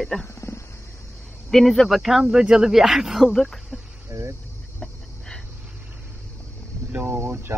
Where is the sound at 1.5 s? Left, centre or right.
Centre.